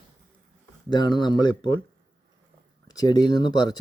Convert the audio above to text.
ഇതാണ് നമ്മളിപ്പോൾ ചെടിയിൽ നിന്ന് പറിച്ച്.